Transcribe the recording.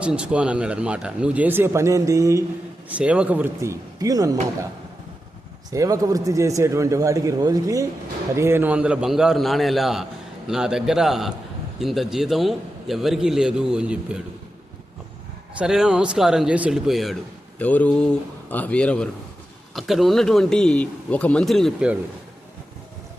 ఆలోచించుకో అని అన్నాడు అనమాట. నువ్వు చేసే పని ఏంది? సేవక వృత్తి, ప్యూన్ అనమాట. సేవక వృత్తి చేసేటువంటి వాడికి రోజుకి 1500 బంగారు నాణేలా, నా దగ్గర ఇంత జీతం ఎవరికీ లేదు అని చెప్పాడు. సరే, నమస్కారం చేసి వెళ్ళిపోయాడు. ఎవరు? ఆ వీరవరుడు. అక్కడ ఉన్నటువంటి ఒక మంత్రి చెప్పాడు.